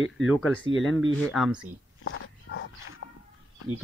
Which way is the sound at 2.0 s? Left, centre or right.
Left.